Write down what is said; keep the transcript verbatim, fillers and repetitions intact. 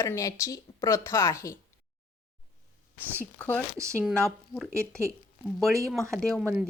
करण्याची प्रथा आहे. शिखर शिंगणापूर येथे बळी महादेव मंदिर.